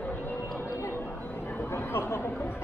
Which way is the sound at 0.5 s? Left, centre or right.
Left.